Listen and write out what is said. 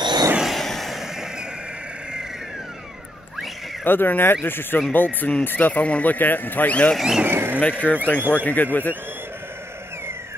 Other than that, there's just some bolts and stuff I want to look at and tighten up and make sure everything's working good with it.